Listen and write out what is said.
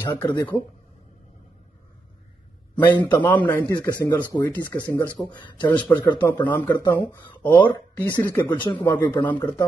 झांक कर देखो। मैं इन तमाम 90s के सिंगर्स को, 80s के सिंगर्स को चरण स्पर्श करता हूं, प्रणाम करता हूं और टी सीरीज के गुलशन कुमार को भी प्रणाम करता हूं।